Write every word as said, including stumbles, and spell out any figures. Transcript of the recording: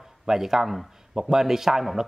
Và chỉ cần một bên đi sai một nấc.